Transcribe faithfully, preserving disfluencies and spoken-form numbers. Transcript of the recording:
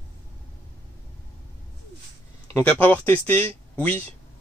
Donc après avoir testé, oui,